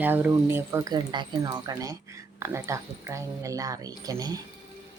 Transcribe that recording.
എല്ലാവരും ഉണ്ണിയപ്പമൊക്കെ ഉണ്ടാക്കി നോക്കണേ, എന്നിട്ട് അഭിപ്രായങ്ങളെല്ലാം അറിയിക്കണേ.